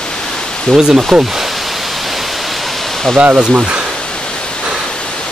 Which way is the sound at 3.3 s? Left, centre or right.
Right.